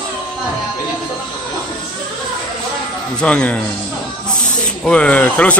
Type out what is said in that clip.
이상해. 왜, 갤럭시.